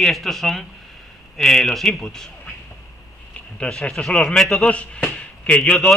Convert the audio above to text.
Estos son los inputs. Entonces estos son los métodos que yo